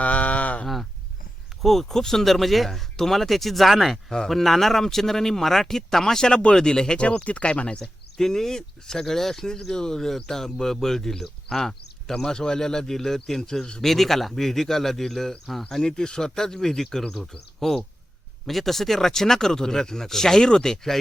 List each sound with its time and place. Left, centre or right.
0.0 s a sound: left
1.6 s speech: centre
7.1 s speech: left
7.8 s speech: centre
13.8 s speech: centre
15.7 s speech: centre